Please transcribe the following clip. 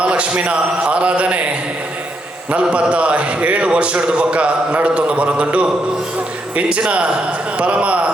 ಮಹಾಲಕ್ಷ್ಮಿನ ಆರಾಧನೆ 47 ವರ್ಷದ ಬೊಕ್ಕ ನಡುತ್ತೊಂದು ಬರೋದುಂಟು. ಇಂಚಿನ ಪರಮ.